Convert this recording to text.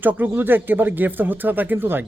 চক্রগুলো যে একেবারে গ্রেফতার হচ্ছে না তা কিন্তু নয়।